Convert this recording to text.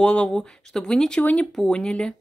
Голову, чтобы вы ничего не поняли.